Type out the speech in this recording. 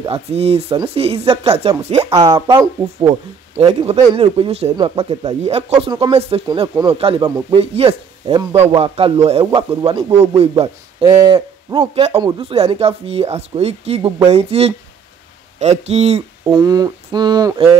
Àti Sanusi Isiaka tí a mọ̀ sí Àpáǹkùfọ̀. Ẹ kí nǹkan tẹ́yìn lérò pé yóò ṣẹlẹ̀ nínú apá kẹta yìí, ẹ kọ sínú comment section lẹ́ẹ̀kan náà ká lè bá mọ̀ pé yes, ẹ ń bá wa ká lọ, ẹ wà pẹ̀lú wa ní gbogbo ìgbà. Ẹ Rónkẹ́ ọmọ Òdúsọ̀yà ní ká fi àsìkò yìí kí gbogbo ẹ̀yin tí ẹ kí òun fún.